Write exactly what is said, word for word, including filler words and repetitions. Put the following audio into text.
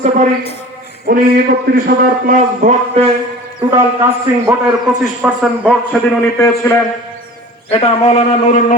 পারি, উনি একত্রিশ হাজার প্লাস ভোট পেয়ে টোটাল কাস্টিং ভোটের পঁচিশ পার্সেন্ট ভোট সেদিন উনি পেয়েছিলেন। এটা মৌলানা নুরুল।